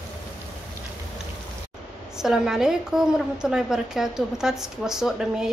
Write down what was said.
Asalaamu calaykum waraxmatullaahi wabarakaatu. Bataatiskii waa soo dhameeyay.